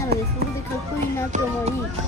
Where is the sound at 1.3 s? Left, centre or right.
Centre.